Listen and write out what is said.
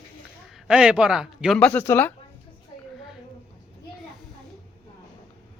ए पोरा, घेऊन बसच तुला.